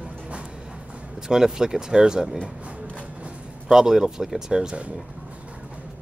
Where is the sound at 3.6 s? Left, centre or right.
Centre.